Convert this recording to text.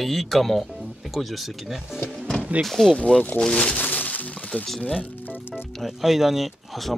いいかも。で、これ助手席ね。で、後部はこういう形でね。はい、間に挟